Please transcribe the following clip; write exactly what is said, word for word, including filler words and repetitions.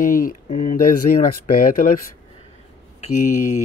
Um desenho nas pétalas que